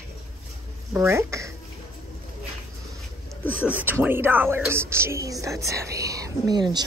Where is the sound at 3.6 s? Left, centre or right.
Centre.